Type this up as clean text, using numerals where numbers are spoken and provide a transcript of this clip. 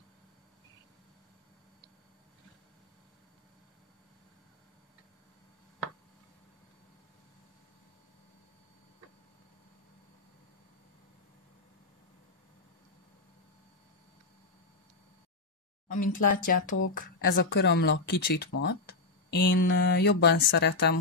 Amint látjátok, ez a körömlak kicsit matt. Én jobban szeretem,